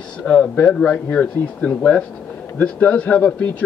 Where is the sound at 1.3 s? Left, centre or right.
Left.